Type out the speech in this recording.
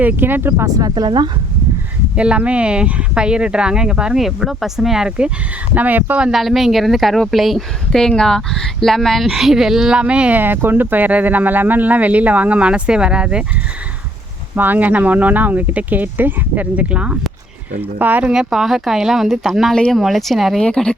கிணற்று பாசனத்தில் தான் எல்லாமே பயிரிடுறாங்க. இங்கே பாருங்கள் எவ்வளோ பசுமையாக இருக்குது. நம்ம எப்போ வந்தாலுமே இங்கேருந்து கருவேப்பிலை, தேங்காய், லெமன் இது எல்லாமே கொண்டு போயிடுறது. நம்ம லெமன்லாம் வெளியில் வாங்க மனசே வராது. வாங்க நம்ம ஒன்று ஒன்றா அவங்கக்கிட்ட கேட்டு தெரிஞ்சுக்கலாம். பாருங்கள், பாகக்காயெல்லாம் வந்து தன்னாலேயே முளைச்சி நிறைய கிடக்கு.